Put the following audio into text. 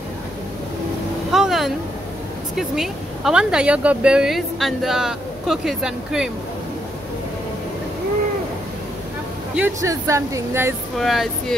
Hold on. Excuse me. I want the yogurt berries and the cookies and cream. You choose something nice for us.